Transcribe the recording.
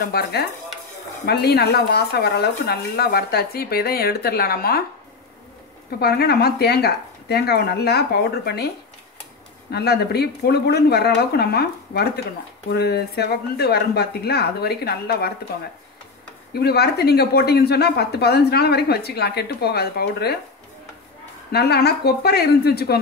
பாருங்க, மல்லி நல்லா வாசம் வர அளவுக்கு நல்லா வறுத்தாச்சு. இப்போ இதையும் எடுத்துடலாம் நம்ம. இப்போ பாருங்கள், நம்ம தேங்காவை நல்லா பவுட்ரு பண்ணி நல்லா அந்தபடி பொழு பொழுன்னு வர்ற அளவுக்கு நம்ம வறுத்துக்கணும். ஒரு செவந்து வரும் பார்த்தீங்களா, அது வரைக்கும் நல்லா வறுத்துக்கோங்க. இப்படி வறுத்து நீங்கள் போட்டிங்கன்னு சொன்னால் 10-15 நாள் வரைக்கும் வச்சுக்கலாம், கெட்டு போகாது பவுட்ரு நல்லா. ஆனால் கொப்பரை இருந்துச்சு வச்சுக்கோங்க.